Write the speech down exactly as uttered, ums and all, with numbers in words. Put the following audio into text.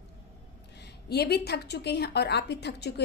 ये भी थक चुके हैं और आप भी थक चुके।